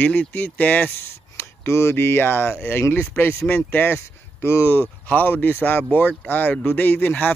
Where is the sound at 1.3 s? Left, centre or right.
Left.